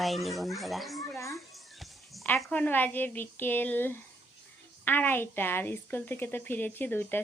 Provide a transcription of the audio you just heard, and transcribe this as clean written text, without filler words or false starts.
হয়নি বন্ধুরা। এখন বাজে বিকেল 2:30, আর স্কুল থেকে তো ফিরেছি 2টার।